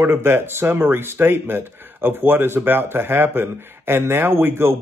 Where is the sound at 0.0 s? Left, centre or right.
Right.